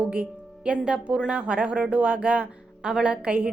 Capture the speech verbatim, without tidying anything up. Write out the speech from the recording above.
ಹೋಗಿ ಎಂದ ಪೂರ್ಣ ಹೊರಹೊರಡುವಾಗ ಅವಳ ಕೈ.